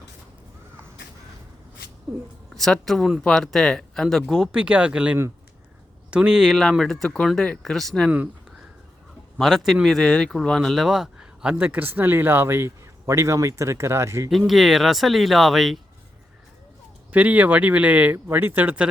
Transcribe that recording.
சற்று முன் பார்த்த அந்த கோபிகாக்களின் துணியை எல்லாம் எடுத்துக்கொண்டு கிருஷ்ணன் மரத்தின் மீது ஏறிக்கொள்வான் அல்லவா, அந்த கிருஷ்ணலீலாவை வடிவமைத்திருக்கிறார்கள். இங்கே ரசலீலாவை பெரிய வடிவிலே வடித்தெடுத்திருக்கிறார்கள்.